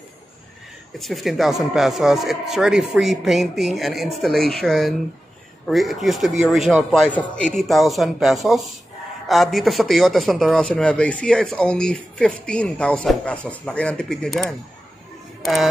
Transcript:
It's 15,000 pesos. It's already free painting and installation. It used to be original price of 80,000 pesos. At dito sa Toyota Santa Rosa Nueva Ecija, it's only 15,000 pesos. Laki ng tipid nyo dyan.